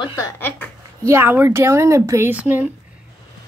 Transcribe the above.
What the heck? Yeah, we're down in the basement.